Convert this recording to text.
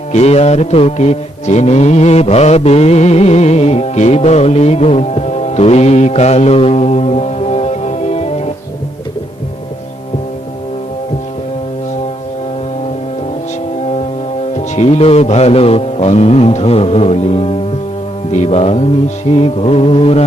কে আর তোকে চেনে ভবে, কে বলে গো তুই কালো। ছিল ভালো অন্ধ হলি দিবানিশি ঘোর।